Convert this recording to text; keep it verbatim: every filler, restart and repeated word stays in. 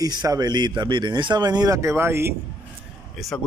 Isabelita. Miren, esa avenida que va ahí, esa que